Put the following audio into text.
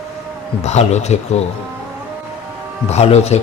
ভালো থেকো, ভালো থেকো।